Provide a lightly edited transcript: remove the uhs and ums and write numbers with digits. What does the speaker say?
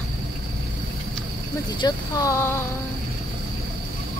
Mà chỉ cho thò.